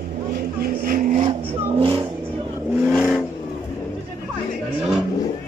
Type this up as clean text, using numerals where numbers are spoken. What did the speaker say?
车祸戏精，这是快车手。